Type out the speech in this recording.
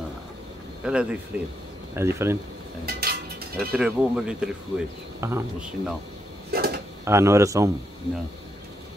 Era diferente. É diferente? É. Era três bombas e três foguetes. O sinal. Ah, não era só um? Não.